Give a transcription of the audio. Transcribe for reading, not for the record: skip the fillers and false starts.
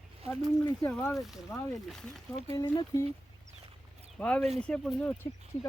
આ ડુંગળી છે, વાવેતર વાવેલી છે, સોંપેલી નથી, વાવેલી છે, પણ જો ઠીક ઠીક.